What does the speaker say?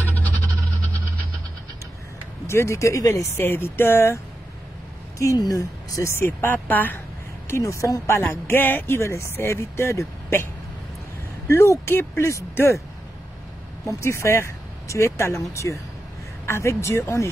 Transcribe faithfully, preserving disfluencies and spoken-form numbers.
Dieu dit qu'il veut les serviteurs qui ne se séparent pas, qui ne font pas la guerre. Il veut les serviteurs de paix. Lowkey plus deux. Mon petit frère, tu es talentueux. Avec Dieu, on est